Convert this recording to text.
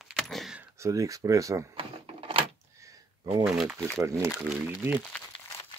С Алиэкспресса. По-моему, это прислать микро USB.